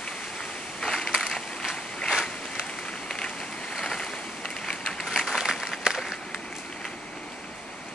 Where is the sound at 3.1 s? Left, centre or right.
Centre.